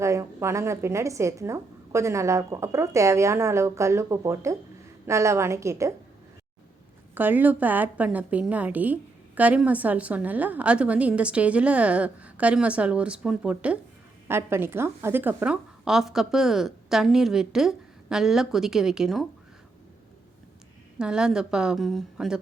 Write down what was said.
வணங்கின பின்னாடி சேர்த்துனா கொஞ்சம் நல்லாயிருக்கும். அப்புறம் தேவையான அளவு கல்லுப்பு போட்டு நல்லா வணக்கிட்டு, கல்லுப்பு ஆட் பண்ண பின்னாடி கறி மசால் சொன்னல, அது வந்து இந்த ஸ்டேஜில் கறி மசால் ஒரு ஸ்பூன் போட்டு ஆட் பண்ணிக்கலாம். அதுக்கப்புறம் 1/2 கப்பு தண்ணீர் விட்டு நல்லா கொதிக்க வைக்கணும். நல்லா அந்த.